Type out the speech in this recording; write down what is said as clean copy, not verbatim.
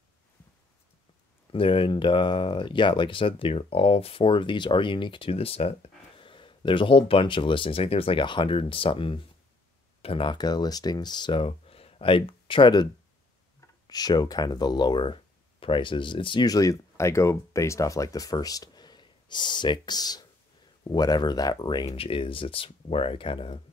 And yeah, like I said, all four of these are unique to this set. There's a whole bunch of listings. I think there's like 100 and something Panaka listings. So I try to show kind of the lower prices. It's usually I go based off like the first six, whatever that range is. It's where I kind of